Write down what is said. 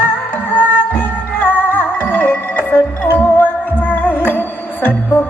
กเธอไม่คลายสุดหัวใจ สุดหั